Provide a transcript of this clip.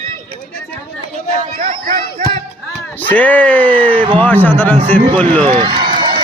Save, অসাধারণ save করলো।